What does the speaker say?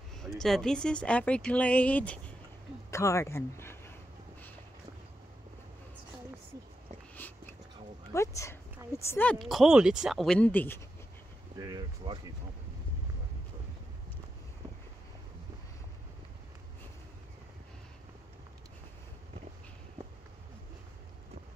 So this is Everglade Garden. Spicy. It's cold, eh? What? It's not cold. It's not windy. Yeah, it's lucky it's not windy. It's freezing.